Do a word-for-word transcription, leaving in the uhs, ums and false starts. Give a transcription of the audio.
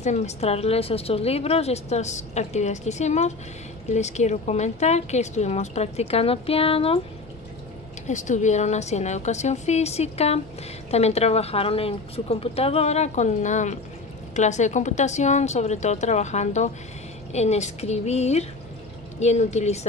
De mostrarles estos libros y estas actividades que hicimos, les quiero comentar que estuvimos practicando piano, estuvieron haciendo educación física, también trabajaron en su computadora con una clase de computación, sobre todo trabajando en escribir y en utilizar.